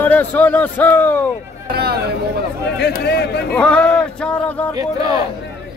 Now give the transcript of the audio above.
1650. 4000 बोलो।